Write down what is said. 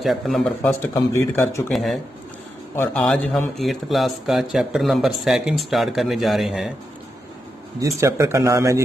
Chapter number first complete कर चुके हैं और आज हम 8th class का chapter number second start करने जा रहे हैं, जिस चैप्टर का नाम है जी।